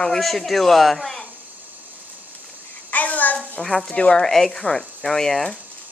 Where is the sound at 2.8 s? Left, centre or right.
Left.